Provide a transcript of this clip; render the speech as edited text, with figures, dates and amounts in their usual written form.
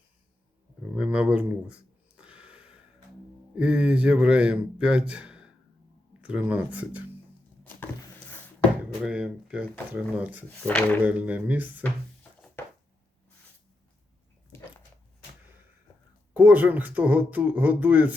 Вони навернулися. І Євреям 5:13. Євреям 5:13. Паралельне місце. Кожен, хто годується